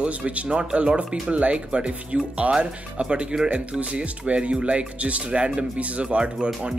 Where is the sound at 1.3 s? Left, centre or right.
Right.